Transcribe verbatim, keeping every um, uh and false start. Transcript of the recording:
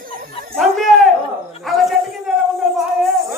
Mummy, అలా చెట్టు కింద ఎలా ఉన్నాడు బాయే.